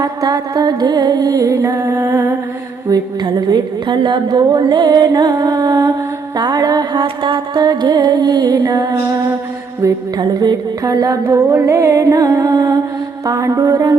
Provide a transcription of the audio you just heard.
हातात घेईन, विठ्ठल विठ्ठल बोलेन, टाळ हातात घेईन, विठ्ठल विठ्ठल बोलेन, पांडुरंग.